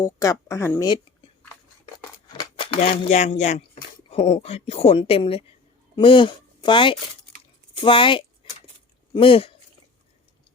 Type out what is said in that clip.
กับอาหารเม็ด ยังยังยังโหขนเต็มเลย มือ ไฟ ไฟ มือ